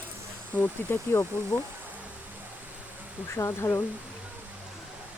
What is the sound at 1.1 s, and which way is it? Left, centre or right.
Speech, left.